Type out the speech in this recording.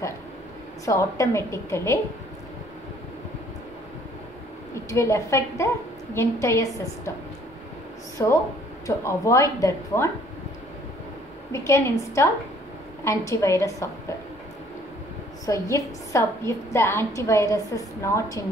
So automatically it will affect the entire system. So to avoid that one, we can install antivirus software. So if the antivirus is not